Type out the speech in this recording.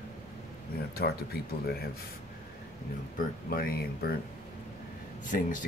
You know, I've talked to people that have, you know, burnt money and burnt things to